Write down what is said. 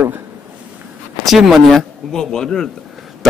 近吗您？我这。